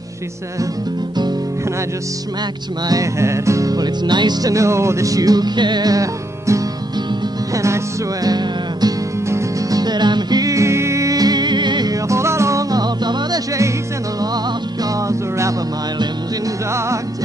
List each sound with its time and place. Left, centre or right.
2.9 s music: right
8.3 s music: right
10.5 s music: right
11.9 s music: right
12.7 s music: right